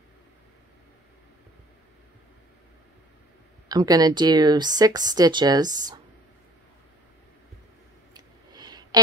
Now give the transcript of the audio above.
I'm going to do 6 stitches.